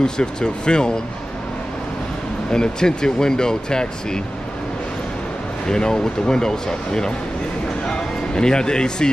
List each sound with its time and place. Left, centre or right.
0.0 s speech: left
2.5 s speech: centre
5.7 s speech: centre